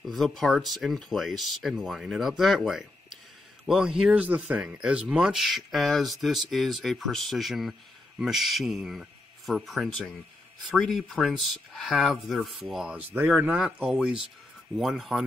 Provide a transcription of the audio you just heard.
the parts in place and line it up that way. Well, here's the thing. As much as this is a precision machine for printing, 3D prints have their flaws. They are not always 100%